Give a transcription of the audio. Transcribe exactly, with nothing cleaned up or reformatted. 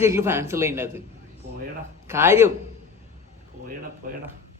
ശരിക്കും ഫാൻസ് ഉള്ള ഇതിന്റെ അകത്ത്. പോയടാ. കാര്യം. പോയടാ, പോയടാ.